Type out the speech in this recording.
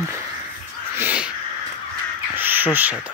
Що ще?